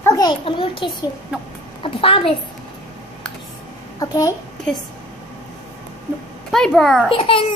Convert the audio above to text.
Okay, I'm gonna kiss you. No. I promise. Okay? Kiss. No. Piper!